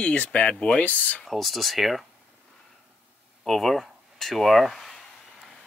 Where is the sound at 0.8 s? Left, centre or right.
Left.